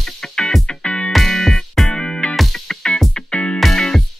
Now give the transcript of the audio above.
(no speech)